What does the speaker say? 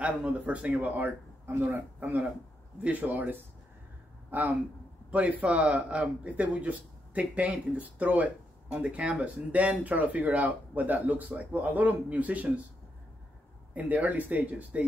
I don't know the first thing about art. I'm not a visual artist. But if they would just take paint and just throw it on the canvas and then try to figure out what that looks like. Well, a lot of musicians in the early stages, they